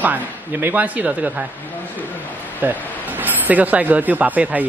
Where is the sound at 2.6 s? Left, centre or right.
Right.